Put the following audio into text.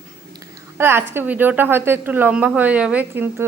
আর আজকে ভিডিওটা হয়তো একটু লম্বা হয়ে যাবে, কিন্তু।